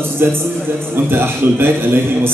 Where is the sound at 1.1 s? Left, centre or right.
Right.